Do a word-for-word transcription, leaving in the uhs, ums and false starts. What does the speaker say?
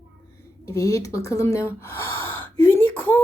Evet, bakalım ne var. Unicorn.